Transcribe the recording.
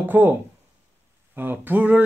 놓고 불을.